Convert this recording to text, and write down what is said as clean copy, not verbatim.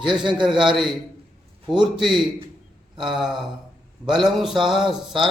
జయశంకర్ గారి పూర్తి బలము సహాయ.